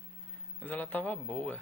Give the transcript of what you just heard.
Mas ela tava boa.